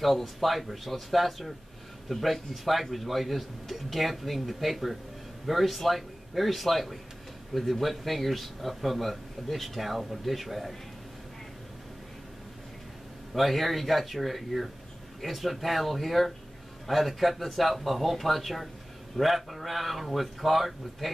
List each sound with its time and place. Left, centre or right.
0.0 s a man's voice: centre
13.3 s a man's voice: centre